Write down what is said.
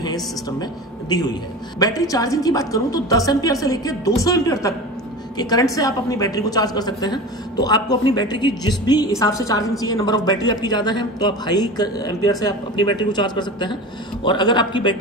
है इस सिस्टम में दी हुई है। बैटरी चार्जिंग की बात करूं तो 10 एम्पियर से लेकर 200 एम्पियर तक के करंट से आप अपनी बैटरी को चार्ज कर सकते हैं। तो आपको अपनी बैटरी की जिस भी हिसाब से चार्जिंग चाहिए, number of battery आपकी ज़्यादा है तो आप हाई एम्पियर से आप अपनी बैटरी को चार्ज कर सकते हैं, और अगर आपकी बैटरी